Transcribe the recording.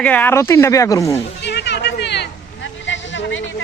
আরো তিনটা বিয়া করবো।